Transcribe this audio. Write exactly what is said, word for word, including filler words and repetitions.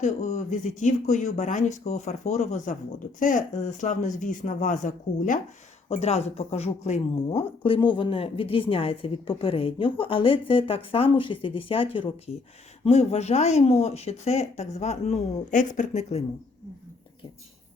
Візитівкою Баранівського фарфорового заводу. Це е, славнозвісна ваза куля. Одразу покажу клеймо. Клеймо воно відрізняється від попереднього, але це так само шістдесяті роки. Ми вважаємо, що це так зване, ну, експертне клеймо. Таке.